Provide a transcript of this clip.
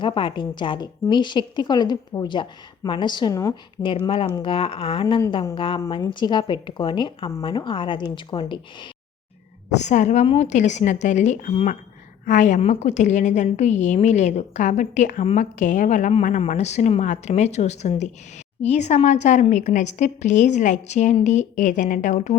పాటించాలి. మీ శక్తి కొలది పూజ. మనసును నిర్మలంగా, ఆనందంగా, మంచిగా పెట్టుకొని అమ్మను ఆరాధించుకోండి. సర్వము తెలిసిన తల్లి అమ్మ. ఆ అమ్మకు తెలియనిదంటూ ఏమీ లేదు. కాబట్టి అమ్మ కేవలం మన మనస్సును మాత్రమే చూస్తుంది. ఈ సమాచారం మీకు నచ్చితే ప్లీజ్ లైక్ చేయండి. ఏదైనా డౌట్.